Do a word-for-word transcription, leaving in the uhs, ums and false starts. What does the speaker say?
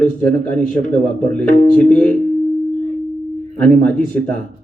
जनकाने शब्द वापरले, सीते आणि माझी सीता.